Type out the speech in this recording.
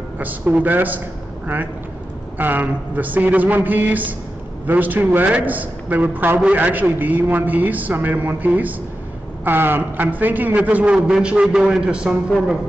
A school desk, right? The seat is one piece. Those two legs, they would probably actually be one piece, so I made them one piece. I'm thinking that this will eventually go into some form of